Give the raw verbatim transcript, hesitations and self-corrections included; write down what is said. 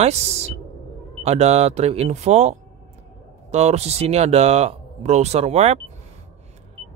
Nice. Ada trip info. Terus di sini ada browser web.